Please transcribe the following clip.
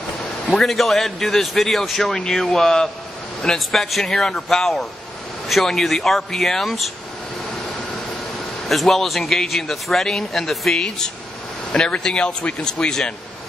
We're going to go ahead and do this video showing you an inspection here under power, showing you the RPMs, as well as engaging the threading and the feeds, and everything else we can squeeze in.